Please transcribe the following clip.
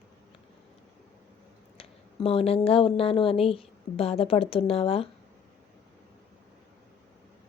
మౌనంగా ఉన్నాను అని బాధపడుతున్నావా?